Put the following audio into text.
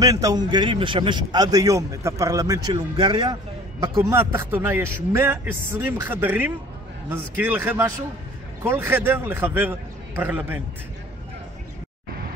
הפרלמנט ההונגרי משמש עד היום את הפרלמנט של הונגריה. בקומה התחתונה יש 120 חדרים, מזכיר לכם משהו? כל חדר לחבר פרלמנט.